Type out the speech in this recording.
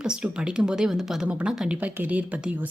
+2 படிக்கும்போதே வந்து பார்த்தோம் அப்படின்னா கண்டிப்பாக கெரியர் பற்றி.